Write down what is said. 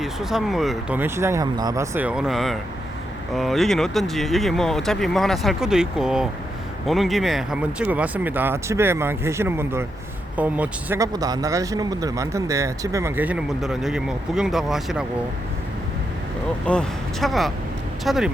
수산물 도매시장에 한번 나와봤어요 오늘. 여기는 어떤지, 여기 뭐 어차피 뭐 하나 살 것도 있고 오는 김에 한번 찍어봤습니다. 집에만 계시는 분들, 뭐 생각보다 안 나가시는 분들 많던데 집에만 계시는 분들은 여기 뭐 구경도 하고 하시라고. 차들이.